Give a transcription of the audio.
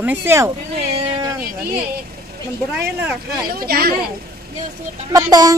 แม่เสี่ยว มันบ่ได้นะขาย มะแตง